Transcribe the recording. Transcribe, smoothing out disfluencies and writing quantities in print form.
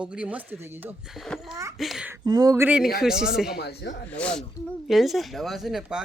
મોગરી મસ્ત થઈ ગઈ જો. મોગરીની ખુશી છે. કમાલ છે હો, આ દવાનો. એમ છે. દવા છે ને.